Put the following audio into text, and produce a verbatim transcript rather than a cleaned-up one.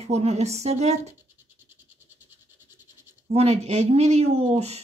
Egyforma összeget. Van egy egymilliós,